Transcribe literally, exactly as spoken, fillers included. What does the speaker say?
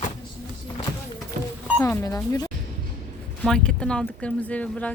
Tamam Ela, yürü. Marketten aldıklarımızı eve bırak.